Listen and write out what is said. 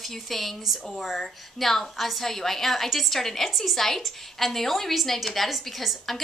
Few things, or now I'll tell you, I did start an Etsy site, and the only reason I did that is because I'm